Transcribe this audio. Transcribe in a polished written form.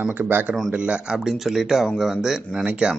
நமக்கு பேக்ரவுண்ட் இல்லை அப்படின்னு சொல்லிட்டு அவங்க வந்து நினைக்காம.